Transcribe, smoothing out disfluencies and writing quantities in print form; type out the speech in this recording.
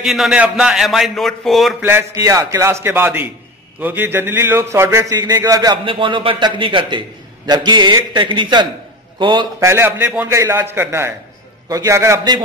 इन्होंने अपना MI Note 4 flash किया क्लास के बाद ही, क्योंकि जनरली लोग सॉफ्टवेयर सीखने के बाद अपने फोनों पर टक नहीं करते, जबकि एक टेक्नीशियन को पहले अपने फोन का इलाज करना है, क्योंकि अगर अपने।